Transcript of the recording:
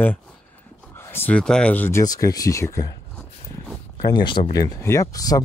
Святая же детская психика. Конечно, блин. Я